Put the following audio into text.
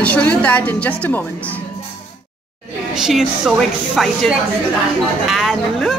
I'll show you that in just a moment. She is so excited and look.